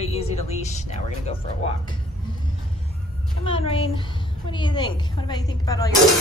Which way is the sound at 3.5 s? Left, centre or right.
Centre.